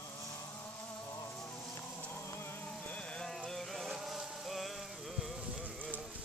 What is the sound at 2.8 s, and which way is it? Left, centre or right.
Vehicle, left.